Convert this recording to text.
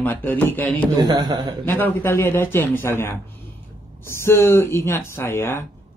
Materi kayak itu. Nah, kalau kita lihat Aceh misalnya, seingat saya